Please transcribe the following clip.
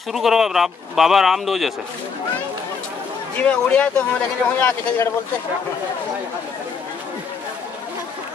शुरू करो अब बाबा रामदेव जैसे। जी मैं उड़िया तो हूँ, लेकिन वहीं आके छत्तीसगढ़ बोलते।